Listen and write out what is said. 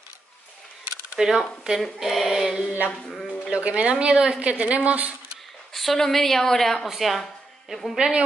Pero lo que me da miedo es que tenemos solo media hora, o sea, el cumpleaños.